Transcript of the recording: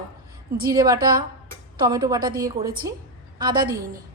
জিরে বাটা, টমেটো বাটা দিয়ে করেছি, আদা দিইনি।